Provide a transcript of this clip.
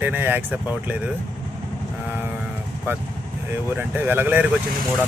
Accept అవ్వట్లేదు. ఏ ఊరంటే వెలగలేరుకి వచ్చింది.